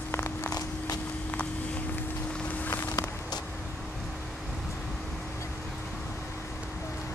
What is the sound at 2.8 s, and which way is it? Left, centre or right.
Walk, left.